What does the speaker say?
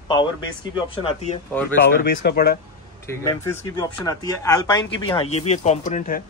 Power base की भी option आती है, पावर बेस का पड़ा है, मेम्फिस की भी ऑप्शन आती है, अल्पाइन की भी। हाँ, ये भी एक कंपोनेंट है।